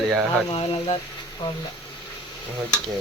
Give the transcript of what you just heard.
ஆமாம், அதனால தான் போடல. ஓகே.